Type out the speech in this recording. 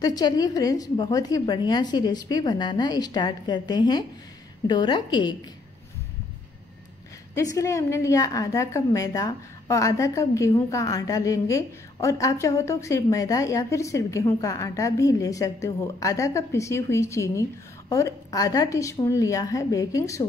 तो चलिए फ्रेंड्स, बहुत ही बढ़िया सी रेसिपी बनाना स्टार्ट करते हैं, डोरा केक। तो इसके लिए हमने लिया आधा कप मैदा और आधा कप गेहूं का आटा लेंगे, और आप चाहो तो सिर्फ मैदा या फिर सिर्फ गेहूं का आटा भी ले सकते हो। आधा कप पिसी हुई चीनी और आधा टीस्पून लिया है बेकिंग सोडा।